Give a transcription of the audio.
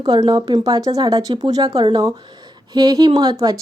करणं, पिंपळाच्या झाडाची पूजा करणं हेही महत्त्वाचे.